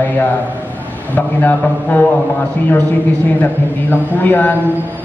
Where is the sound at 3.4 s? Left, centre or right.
Left.